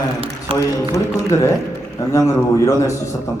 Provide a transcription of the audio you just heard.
저희 소리꾼들의 역량으로 이뤄낼 수 있었던.